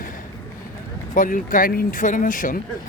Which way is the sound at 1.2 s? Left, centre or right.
Left.